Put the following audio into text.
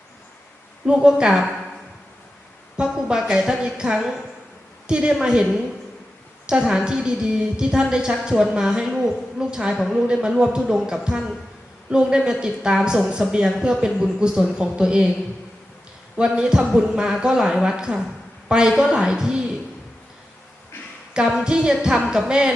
ลูกก็กราบ พระครูบาไก่ท่านอีกครั้ง ที่ได้มาเห็น สถานที่ดีๆ ที่ท่านได้ชักชวนมาให้ลูกชายของลูกได้มาร่วมธุดงค์กับท่าน ลูกได้มาติดตามส่งเสบียงเพื่อเป็นบุญกุศลของตัวเอง วันนี้ทำบุญมาก็หลายวัดค่ะ ไปก็หลายที่ กรรมที่ทำกับแม่